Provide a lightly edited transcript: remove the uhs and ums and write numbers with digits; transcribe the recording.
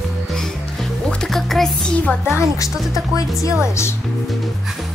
Ух ты, как красиво, Даник, что ты такое делаешь?